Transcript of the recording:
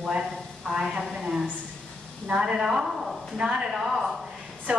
What I have been asked. Not at all, not at all. So.